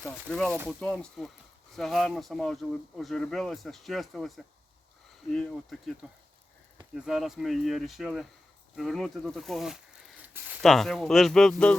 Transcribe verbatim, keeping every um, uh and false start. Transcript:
Так, привела потомство, все гарно, сама ожили- ожеребилася, щистилася. І от такі то. І зараз ми її вирішили привернути до такого красивого Так, лиш би до-